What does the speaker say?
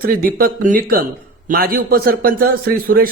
श्री दीपक निकम, माजी उपसरपंच श्री सुरेश.